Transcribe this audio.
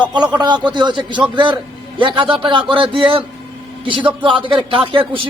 লক্ষ লক্ষ টাকা ক্ষতি হয়েছে কৃষকদের। 1000 টাকা করে দিয়ে কৃষি দপ্তর আধিকারিক কাকে খুশি।